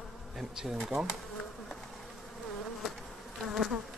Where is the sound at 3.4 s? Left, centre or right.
Centre.